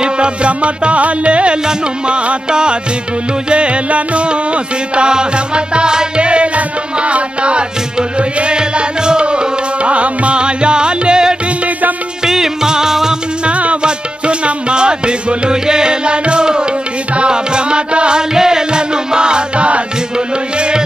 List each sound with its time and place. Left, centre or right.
0.0 s music: right
3.4 s music: right
8.5 s music: right
13.5 s music: right
13.8 s music: right
18.3 s music: right